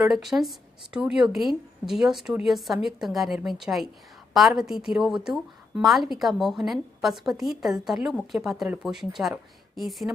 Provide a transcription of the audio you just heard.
Productions, Studio Green, Jio Studios సంయుక్తంగా నిర్మించాయి. పార్వతీ తిరువోతు, మాళవిక మోహనన్, పశుపతి తదితరులు ముఖ్య పాత్రలు పోషించారు. ఈ సినిమా.